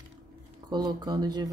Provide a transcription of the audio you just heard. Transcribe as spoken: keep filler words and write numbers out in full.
Colocando de